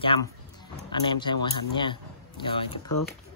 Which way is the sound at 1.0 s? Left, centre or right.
Centre.